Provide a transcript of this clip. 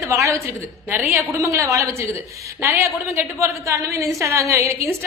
வாழ வச்சிருக்குது, நிறைய குடும்பங்களை வாழ வச்சிருக்குது. நிறைய குடும்பம் கெட்டு போறதுக்கு காரணமே இந்த இன்ஸ்டா தாங்க. எனக்கு இன்ஸ்டா.